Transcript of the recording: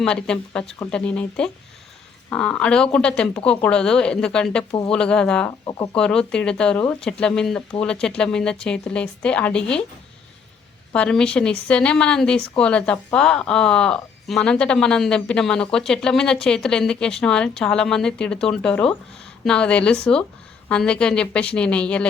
మరి తెంపుకొచ్చుకుంటా నేనైతే. అడగకుండా తెంపుకోకూడదు, ఎందుకంటే పువ్వులు కదా, ఒక్కొక్కరు తిడతారు. చెట్ల మీద, పూల చెట్ల మీద చేతులు వేస్తే అడిగి పర్మిషన్ ఇస్తేనే మనం తీసుకోవాలి తప్ప మనంతట మనం తెంపినామనుకో చెట్ల మీద చేతులు ఎందుకు వేసినావు అని చాలామంది తిడుతుంటారు, నాకు తెలుసు. అందుకని చెప్పేసి నేను వెయ్యలేదు.